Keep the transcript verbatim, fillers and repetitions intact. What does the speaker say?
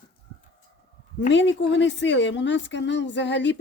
Ми нікого не силуємо. У нас канал взагалі.